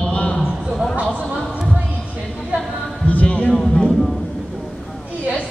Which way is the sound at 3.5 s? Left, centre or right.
Centre.